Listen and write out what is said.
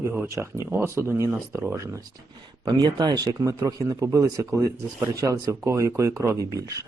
В його очах ні осуду, ні настороженості. Пам'ятаєш, як ми трохи не побилися, коли засперечалися, в кого якої крові більше?